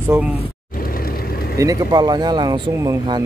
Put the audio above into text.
Ini kepalanya langsung menghantam.